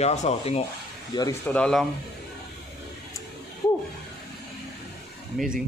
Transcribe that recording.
Biasa tengok dia resto dalam. Amazing.